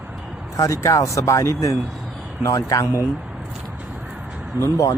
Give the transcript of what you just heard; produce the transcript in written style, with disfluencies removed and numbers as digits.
ท่าที่ 9 สบายนิดนึง นอนกลางมุ้ง หนุนเบาะ